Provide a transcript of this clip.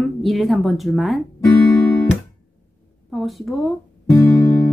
1, 2, 3번 줄만 percussive.